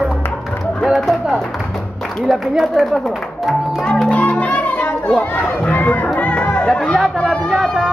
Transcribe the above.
Ya la torta. Y la piñata de paso. La piñata, la piñata.